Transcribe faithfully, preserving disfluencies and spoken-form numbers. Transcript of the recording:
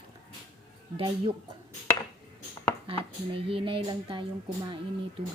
Dayok. At hinay-hinay lang tayong kumain nito.